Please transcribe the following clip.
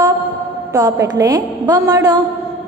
ટોપ એટલે ભમરડો.